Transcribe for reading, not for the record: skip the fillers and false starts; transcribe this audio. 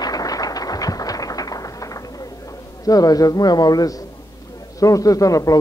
Muchas gracias, muy amables. Son ustedes tan aplaudidos.